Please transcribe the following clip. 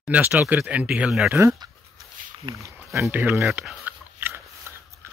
انسٹال کٔرِتھ اینٹی ہیل نیٹ، ہاں؟ Anti hail net.